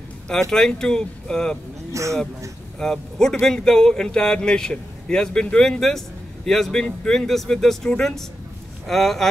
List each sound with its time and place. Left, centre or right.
0.3 s speech: centre
1.9 s speech: right
2.8 s speech: centre